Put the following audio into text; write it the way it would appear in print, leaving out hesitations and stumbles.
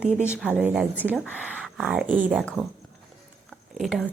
দিয়ে বেশ ভালোই লাগছিল। আর এই দেখো, এটা।